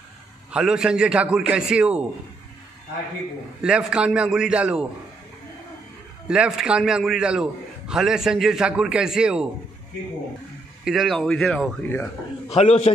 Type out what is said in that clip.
Hello Sanjay Thakur, कैसे हो? हाँ ठीक हूँ। लेफ्ट कान में अंगुली डालो, लेफ्ट कान में अंगुली डालो। हेलो संजय ठाकुर, कैसे हो? ठीक हूँ। इधर आओ, इधर आओ, इधर। हेलो।